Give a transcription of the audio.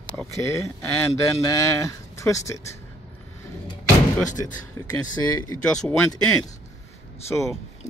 Okay, and then twist it. Twist it. You can see it just went in. So.